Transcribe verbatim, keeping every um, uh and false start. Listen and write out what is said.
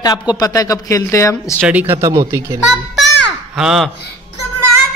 आपको पता है कब खेलते हैं हम? स्टडी खत्म होती खेलेंगे। हाँ। तो मैं।